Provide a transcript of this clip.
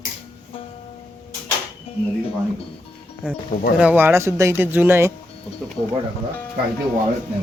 नदीचं पाणी. तर हा वाडा सुद्धा इथे जुना आहे. फक्त कोबा टाकला, काही ते वाळत नाही.